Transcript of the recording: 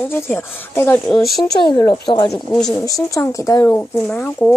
해주세요. 그래가지고 신청이 별로 없어가지고 지금 신청 기다리기만 하고.